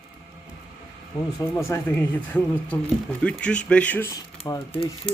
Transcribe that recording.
Bunu sormasaydın iyiydi, unuttum gitti. 300, 500. 500.